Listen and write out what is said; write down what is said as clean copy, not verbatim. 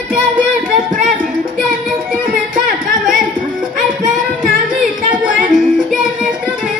Que bien se expresa, tiene tremenda cabeza, ay, pero nadita buena, tiene tremenda.